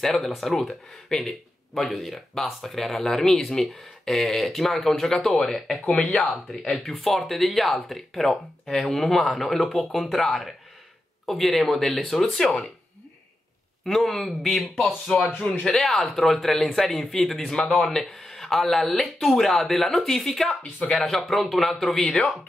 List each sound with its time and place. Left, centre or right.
0.0 s speech: centre
13.8 s speech: centre
15.1 s a man's voice: left
15.6 s speech: centre